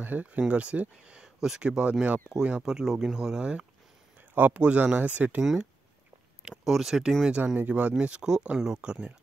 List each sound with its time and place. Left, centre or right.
0.0 s speech: right
4.4 s speech: right
5.4 s speech: centre; by 7.9 s right
8.0 s speech: centre